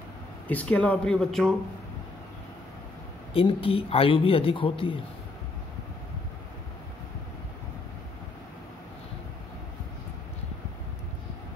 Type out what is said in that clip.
इसके अलावा प्रिय बच्चों, इनकी आयु भी अधिक होती है।